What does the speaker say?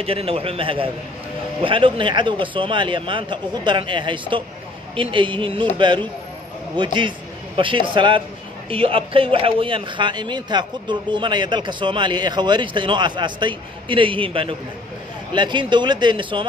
Jarinna waxba ma hagaago. Waxaan ognahay cadowga Soomaaliya maanta ugu daran ee haysto in ay yihiin Nuur Baaruud, Wajiiz, Bashiir Salaad iyo Abkay. Waxa weeyaan khaa'imiinta ku duldhuumanaya dalka Soomaaliya ee khawaarijta inoo aas-aastay inay yihiin baan ognahay, laakiin dowladdeenna.